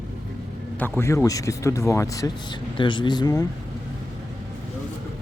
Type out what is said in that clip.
Так, огірочки 120, теж візьму.